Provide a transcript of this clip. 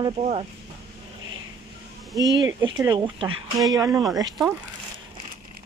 Le puedo dar. Y este le gusta. Voy a llevarle uno de estos.